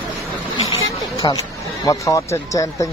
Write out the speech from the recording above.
ខាងមកថតចិនចែនទិញ។